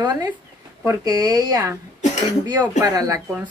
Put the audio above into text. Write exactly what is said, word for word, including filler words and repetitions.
Porque ella envió para la construcción.